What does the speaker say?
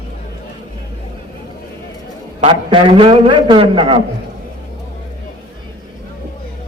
ปัจจัยเยอะเหลือเกินนะครับ